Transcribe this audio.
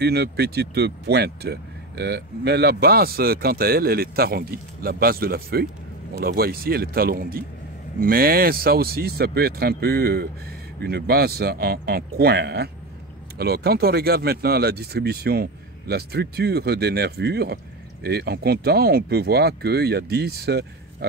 Une petite pointe. Mais la base, quant à elle, elle est arrondie. La base de la feuille, on la voit ici, elle est arrondie. Mais ça aussi, ça peut être un peu une base en coin. Hein. Alors, quand on regarde maintenant la distribution, la structure des nervures, et en comptant, on peut voir qu'il y a 10 à